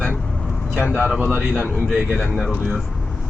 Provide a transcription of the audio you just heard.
Kendi arabalarıyla Ümre'ye gelenler oluyor.